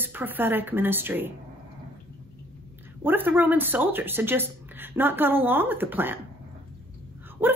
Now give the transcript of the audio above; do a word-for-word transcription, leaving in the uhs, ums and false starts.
Prophetic ministry? What if the Roman soldiers had just not gone along with the plan? What if